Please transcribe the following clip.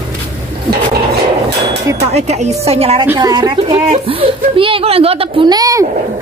Sitoke gak iso nyeleret-nyeleret, guys. Piye iku lek nggo tebune?